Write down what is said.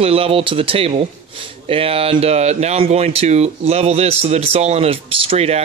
Level to the table, and now I'm going to level this so that it's all in a straight